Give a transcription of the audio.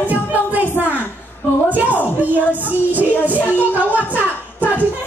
种当做啥？这是庙师，真正阁共我炸炸一。